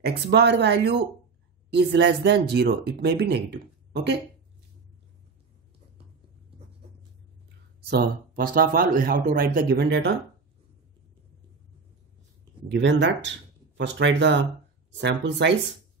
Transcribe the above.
X bar value is less than 0, it may be negative. Okay. So first of all, we have to write the given data. Given that, first write the sample size.